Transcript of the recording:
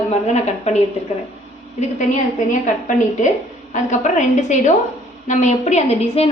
அது மாதிரி தான் நான் கட் பண்ணி எடுத்துருக்கிறேன். இதுக்கு தனியாக அதுக்கு தனியாக கட் பண்ணிவிட்டு அதுக்கப்புறம் ரெண்டு சைடும் நம்ம எப்படி அந்த டிசைன்.